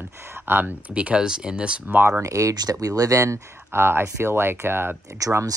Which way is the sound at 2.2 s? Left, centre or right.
Right.